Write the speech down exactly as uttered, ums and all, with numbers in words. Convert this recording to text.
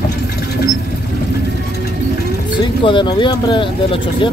cinco de noviembre del ochocientos.